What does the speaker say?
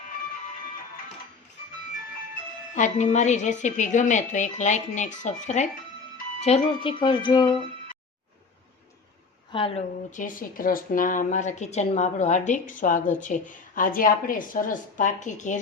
આજની મારી રેસીપી ગમે તો એક લાઇક ને એક સબસ્ક્રાઈબ જરૂરથી કરજો. હાલો, જય શ્રી કૃષ્ણ. મારા કિચનમાં આપણું હાર્દિક સ્વાગત છે. આજે આપણે સરસ પાકી કેરી.